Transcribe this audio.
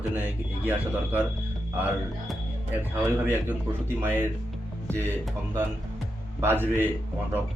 জন্য এগিয়ে আসা দরকার। আর স্বাভাবিকভাবে একজন প্রসূতি মায়ের যে সন্তান বাঁচবে, আমার রক্ত।